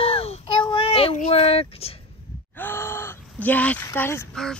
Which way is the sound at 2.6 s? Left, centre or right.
Centre.